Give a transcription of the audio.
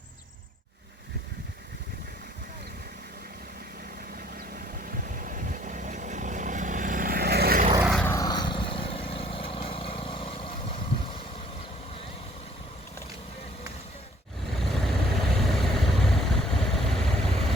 (no speech)